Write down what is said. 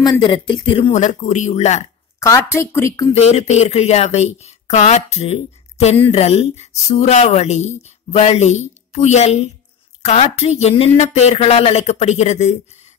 திருமந்திரத்தில் திருமூலர் கூறியுள்ளார். காற்றைக் குறிக்கும் வேறு பெயர்கள் யாவை? காற்று, தென்றல், சூறாவளி, வளி, புயல். காற்று என்னென்ன பெயர்களால் அழைக்கப்படுகிறது?